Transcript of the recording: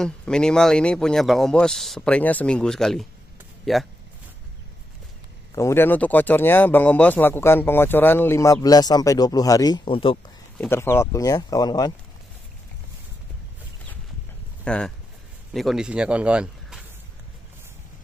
Minimal ini punya Bang Ombos spraynya seminggu sekali ya. Kemudian untuk kocornya, Bang Ombos melakukan pengocoran 15-20 hari untuk interval waktunya kawan-kawan. Nah, ini kondisinya kawan-kawan.